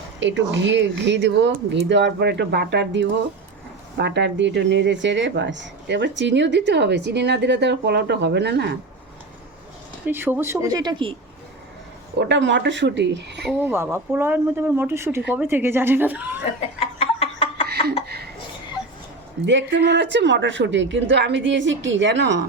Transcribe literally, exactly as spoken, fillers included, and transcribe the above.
একটু ঘি ঘি দেবো, ঘি দেওয়ার পর একটু বাটার দিব, বাটার দিয়ে একটু নেড়ে চেড়ে বাস। এবার চিনিও দিতে হবে, চিনি না দিলে তো পোলাওটা হবে না। না, এই সবুজ সবুজ এটা কি? ওটা মটরশুঁটি। ও বাবা, পোলাওয়ের মধ্যে আবার মটরশুঁটি কবে থেকে জানি না। দেখতে মনে হচ্ছে মটরশুঁটি, কিন্তু আমি দিয়েছি কি জানো?